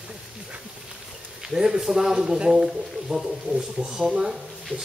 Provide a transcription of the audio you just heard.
We hebben vanavond nog wel wat op ons programma. Het